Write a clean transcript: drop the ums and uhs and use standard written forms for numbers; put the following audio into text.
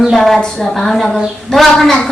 Ahmedabad, Bhavnagar દવાખાના.